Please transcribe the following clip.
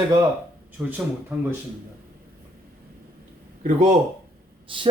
가 좋지 못한 것입니다. 그리고.